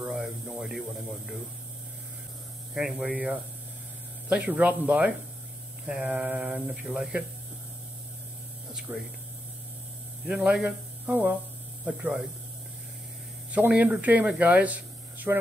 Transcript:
I have no idea what I'm going to do. Anyway, thanks for dropping by. And if you like it, that's great. If you didn't like it, oh well, I tried. It's only entertainment, guys. So.